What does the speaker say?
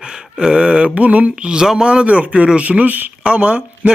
Bunun zamanı da yok görüyorsunuz ama ne